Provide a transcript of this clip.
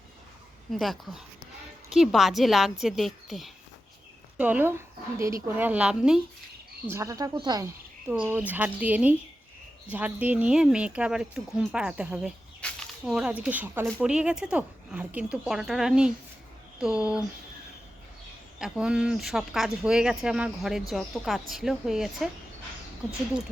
দেখো কি বাজে লাগছে দেখতে। চলো দেরি করে আর লাভ নেই। ঝাঁটাটা কোথায়? তো ঝাড় দিয়ে নিই। ঝাড় দিয়ে নিয়ে মেয়েকে আবার একটু ঘুম পাড়াতে হবে। ওর আজকে সকালে পড়িয়ে গেছে তো, আর কিন্তু পড়াটারা নেই। তো এখন সব কাজ হয়ে গেছে, আমার ঘরের যত কাজ ছিল হয়ে গেছে। এখন শুধু।